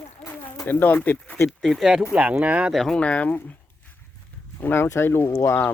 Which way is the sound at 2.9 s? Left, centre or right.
Left.